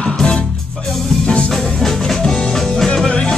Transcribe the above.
Forever you say, forever you.